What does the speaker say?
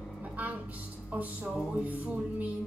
Med angst og sorg i fuld min.